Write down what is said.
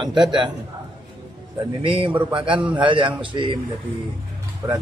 Dadang. Dan ini merupakan hal yang mesti menjadi perhatian.